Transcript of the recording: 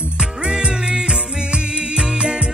Release me and